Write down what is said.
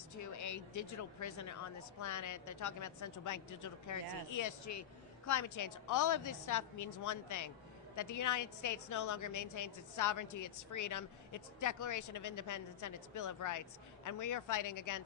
To a digital prison on this planet. They're talking about central bank digital currency, ESG, climate change. All of this stuff means one thing, that the United States no longer maintains its sovereignty, its freedom, its Declaration of Independence, and its Bill of Rights. And we are fighting against